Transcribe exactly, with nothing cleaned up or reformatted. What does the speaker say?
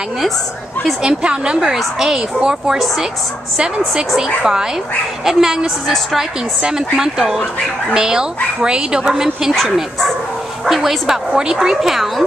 Magnus. His impound number is A four four six seven six eight five, and Magnus is a striking seventh month old male gray Doberman Pinscher mix. He weighs about forty-three pounds.